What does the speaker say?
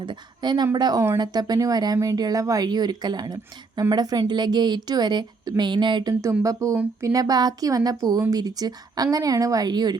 അതായത് നമ്മുടെ ഓണത്തപ്പന് വരാൻ വേണ്ടിയുള്ള വഴിയൊരുക്കലാണ്. നമ്മുടെ ഫ്രണ്ടിലെ ഗേറ്റ് വരെ മെയിനായിട്ടും തുമ്പപ്പൂവും പിന്നെ ബാക്കി വന്ന പൂവും വിരിച്ച് അങ്ങനെയാണ് വഴിയൊരുക്കുന്നത്.